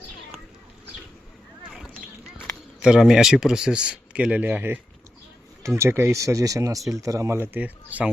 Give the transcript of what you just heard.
तर आम्ही अशी प्रोसेस केलेली आहे. तुमचे काही सजेशन असतील तर आम्हाला ते सांगू.